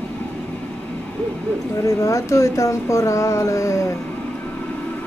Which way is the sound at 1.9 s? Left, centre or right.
Left.